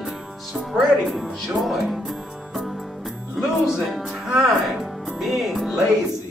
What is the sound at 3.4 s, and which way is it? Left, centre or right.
Speech, centre.